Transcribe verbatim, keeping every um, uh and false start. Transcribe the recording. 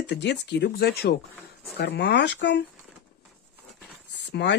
Это детский рюкзачок с кармашком, с маленьким.